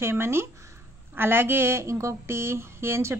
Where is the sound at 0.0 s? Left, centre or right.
Right.